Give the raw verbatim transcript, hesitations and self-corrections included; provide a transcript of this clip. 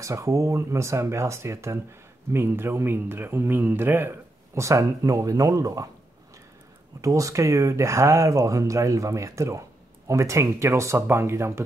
Acceleration, men sen blir hastigheten mindre och mindre och mindre. Och sen når vi noll då. Och då ska ju det här vara hundraelva meter då. Om vi tänker oss att bungyjumpet.